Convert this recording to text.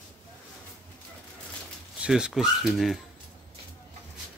Все искусственные.